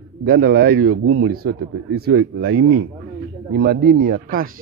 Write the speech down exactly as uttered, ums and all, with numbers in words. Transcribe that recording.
Ganda la yai liwe gumu lisiwe tepe- lisiwe laini, ni madini ya.